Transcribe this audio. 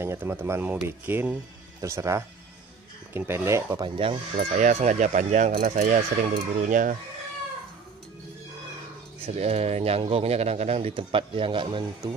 Hanya teman-teman mau bikin terserah, bikin pendek atau panjang. Kalau saya sengaja panjang karena saya sering berburunya nyanggongnya kadang-kadang di tempat yang nggak menentu.